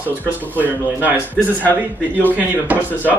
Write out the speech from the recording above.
So it's crystal clear and really nice. This is heavy. The eel can't even push this up.